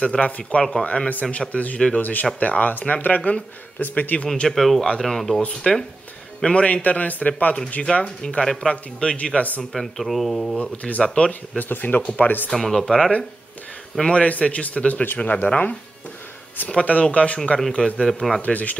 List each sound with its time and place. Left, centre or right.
0.0 s a man's voice: left
3.8 s a man's voice: left
4.5 s speech: centre
5.7 s a man's voice: centre
6.4 s a man's voice: left
7.8 s a man's voice: left
9.7 s speech: centre
10.6 s a man's voice: left
11.5 s speech: left
12.5 s a man's voice: centre
14.4 s a man's voice: left
18.0 s speech: centre
18.4 s a man's voice: left